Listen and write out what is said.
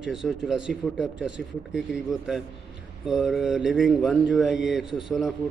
684 foot है, 85 foot के करीब होता है। और लिविंग 1 जो है ये 116 फुट।